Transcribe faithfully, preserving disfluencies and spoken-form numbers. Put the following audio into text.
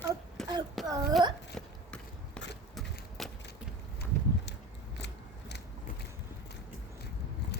Up, up, up.